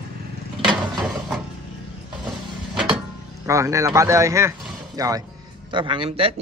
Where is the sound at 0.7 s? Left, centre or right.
Centre.